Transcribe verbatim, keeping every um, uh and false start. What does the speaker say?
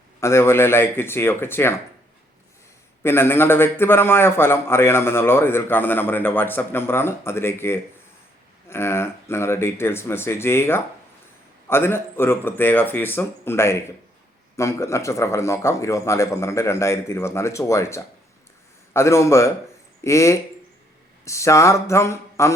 അതേപോലെ ലൈക്ക് ചെയ്യുകയൊക്കെ ചെയ്യണം. പിന്നെ നിങ്ങളുടെ വ്യക്തിപരമായ ഫലം അറിയണമെന്നുള്ളവർ ഇതിൽ കാണുന്ന നമ്പർ എന്റെ വാട്സപ്പ് നമ്പറാണ്. അതിലേക്ക് നിങ്ങളുടെ ഡീറ്റെയിൽസ് മെസ്സേജ് ചെയ്യുക. അതിന് ഒരു പ്രത്യേക ഫീസും ഉണ്ടായിരിക്കും. നമുക്ക് നക്ഷത്രഫലം നോക്കാം. ഇരുപത്തിനാല് പന്ത്രണ്ട് രണ്ടായിരത്തി ഇരുപത്തിനാല് ചൊവ്വാഴ്ച. അതിനു മുമ്പ് ഈ ശാർദ്ധം.